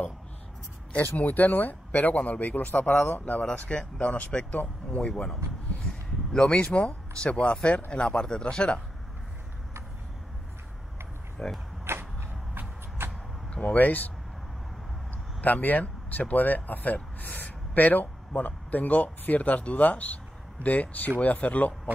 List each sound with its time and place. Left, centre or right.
1.1 s speech: left; by 8.8 s centre
11.4 s speech: centre
11.8 s a sound: right
12.5 s vehicle: right
13.7 s speech: left
15.4 s speech: left